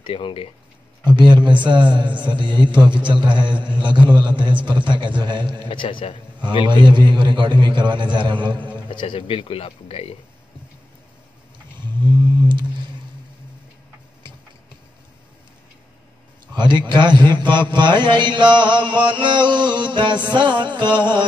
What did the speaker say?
होंगे। अभी हमेशा सर यही तो अभी चल रहा है, लगन वाला दहेज प्रथा का जो है। अच्छा। हाँ, वही अभी रिकॉर्डिंग भी करवाने जा रहे हैं हम लोग। अच्छा, बिल्कुल आप गाइए। हरे काहे पापा आइला मन उदास।